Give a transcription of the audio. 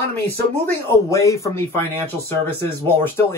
So moving away from the financial services, while we're still